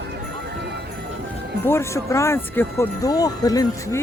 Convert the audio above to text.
Борщ український, хот-дог, глінтвейн.